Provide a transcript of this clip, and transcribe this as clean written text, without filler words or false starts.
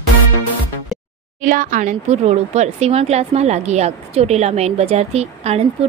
Chotila Anandpur road ઉપર સીવણ ક્લાસમાં લાગી આગ. ચોટીલા મેઇન બજારથી આણંદપુર.